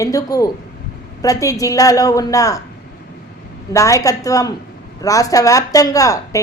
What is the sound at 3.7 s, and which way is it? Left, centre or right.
Speech, centre.